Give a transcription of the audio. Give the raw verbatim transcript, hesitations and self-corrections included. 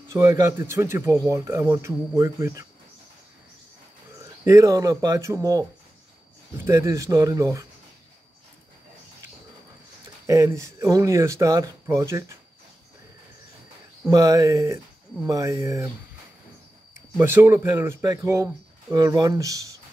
So I got the twenty-four volt I want to work with. Later on I buy two more if that is not enough. And it's only a start project. My my uh, my solar panels back home uh, runs.